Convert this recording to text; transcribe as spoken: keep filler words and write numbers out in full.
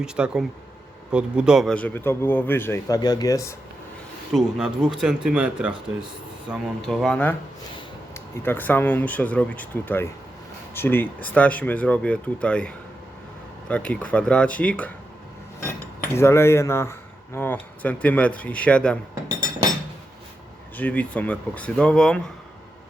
Taką podbudowę, żeby to było wyżej, tak jak jest tu, na dwóch centymetrach to jest zamontowane. I tak samo muszę zrobić tutaj. Czyli z taśmy zrobię tutaj taki kwadracik i zaleję na no, centymetr i siedem żywicą epoksydową.